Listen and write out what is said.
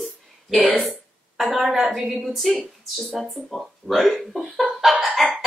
Is I got it at ViVi Boutique. It's just that simple. Right?